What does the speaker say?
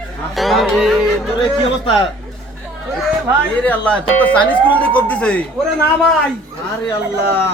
আরে তোরে কি অবস্থা? ওরে ভাই। আরে আল্লাহ, তোর তো চাইনিজ কুড়ুল দিয়ে কোপ দিছে। ওরে না ভাই। আরে আল্লাহ।